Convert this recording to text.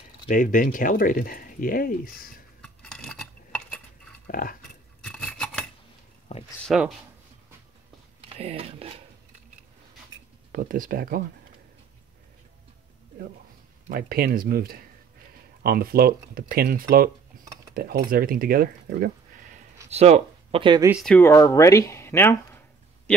They've been calibrated. Yes. Like so. And put this back on. Oh, my pin is moved on the float, the pin float that holds everything together. There we go. So, okay, these two are ready now.